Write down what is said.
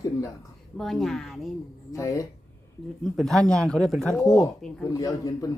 ขึ้นแล้ว บ่หญ้านี่นั่นน่ะ ใส่ มันเป็นทางยางเขาได้เป็นคันคู่ เป็น เพิ่นเหลียวเห็นเพิ่น